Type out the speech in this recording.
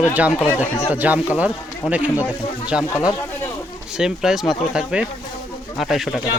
জাম colour দেখেন, এটা জাম colour অনেক সুন্দর দেখেন, জাম colour, same price মাত্র থাকবে 2800 টাকা।